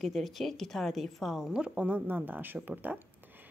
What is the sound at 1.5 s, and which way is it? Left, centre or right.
A woman's voice, centre.